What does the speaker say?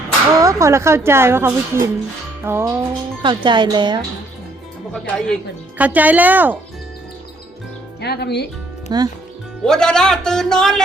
โอ้ ขอละเข้าใจว่าเขาไปกิน อ๋อ เข้าใจแล้ว บ่เข้าใจอีก เข้าใจแล้ว ย่าทำงี้ ฮะ โอ้ ดาดาตื่นนอน